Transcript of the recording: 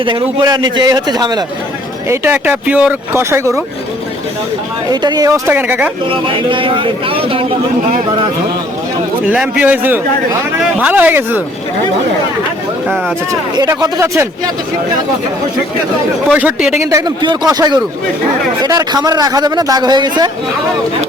দেখেন উপরে আর নিচে, এই হচ্ছে ঝামেলা। এইটা একটা পিওর কষাই গরু। এইটা নিয়ে এই অবস্থা কেন কাকা? ল্যাম্পি হয়েছিল, ভালো হয়ে গেছে তো? আচ্ছা আচ্ছা, এটা কত যাচ্ছেন? 65। এটা কিন্তু একদম পিওর কষাই গরু, এটা আর খামারে রাখা যাবে না, দাগ হয়ে গেছে।